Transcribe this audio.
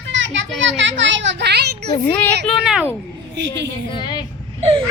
ડબલો કાકો આવ્યો ભાઈ. હું એકલો ના હોઉં.